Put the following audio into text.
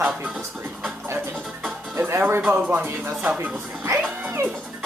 How people scream. Like, in every Pokemon game, that's how people scream.